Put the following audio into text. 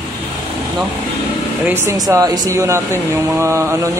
No? Erasing sa ECU natin yung mga ano niya.